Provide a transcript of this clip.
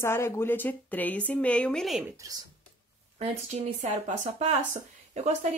Usar agulha de 3,5 milímetros. Antes de iniciar o passo a passo, eu gostaria